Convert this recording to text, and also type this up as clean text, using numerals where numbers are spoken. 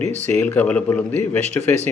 సేల్కి అవైలబుల్ ఉంది. West facing.